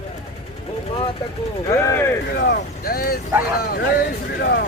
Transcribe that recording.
గోమాతకు జై శ్రీరామ్. జై శ్రీరామ్. జై శ్రీరామ్.